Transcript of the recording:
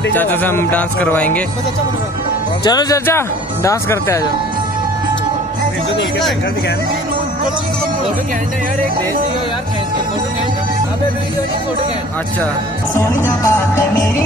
चाचा से हम डांस करवाएंगे। चलो चाचा डांस करते आ जाओ। अच्छा।